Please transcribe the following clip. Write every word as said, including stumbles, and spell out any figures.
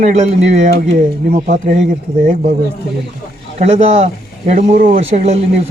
ಚುನಾವಣೆಗಳಲ್ಲಿ ನೀವು ಹೇಗೆ, ನಿಮ್ಮ ಪಾತ್ರ ಹೇಗಿರ್ತದೆ, ಹೇಗೆ ಭಾಗವಹಿಸ್ತೀರಿ ಅಂತ? ಕಳೆದ ಎರಡು ಮೂರು ವರ್ಷಗಳಲ್ಲಿ ನೀವು.